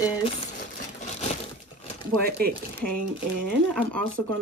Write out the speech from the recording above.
Is what it came in. I'm also going